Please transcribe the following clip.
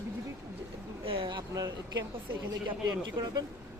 BGB আপনার ক্যাম্পাসে, এখানে গিয়ে আপনি এন্ট্রি করাবেন।